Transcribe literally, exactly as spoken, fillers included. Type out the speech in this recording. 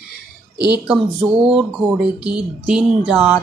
एक कमज़ोर घोड़े की दिन रात।